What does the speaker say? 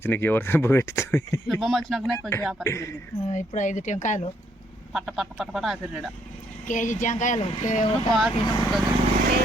నీకు ఎవరితో పెట్టుతుంది. సుబ్బమ్మ వచ్చినాకనే కొంచెం వ్యాపారం జరిగింది. ఇప్పుడు 5 టెంకాయలు. పట్ట పట్ట పట్ట పట్ట ఆపిర్రాడ. కేజీ జాంకాయలు.